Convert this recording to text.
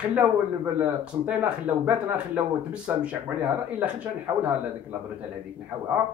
خلاو قسنطينه، خلاو باتنا، خلاو تبسه مش يعقبوا عليها الا خنشه نحاولها هذيك la bretelle هذيك نحاوها.